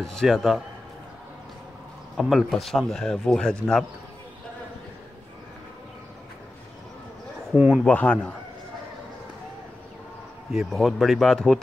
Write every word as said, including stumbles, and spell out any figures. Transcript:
ज़्यादा अमल पसंद है वो है जनाब खून बहाना। ये बहुत बड़ी बात होती।